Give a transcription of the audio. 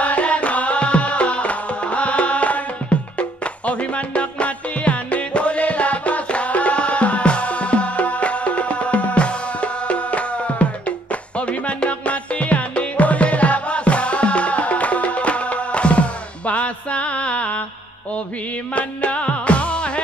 অভিমান্যক মাতি আনি অভিমান্যক মাতি আনি বাচা অভিমান্য।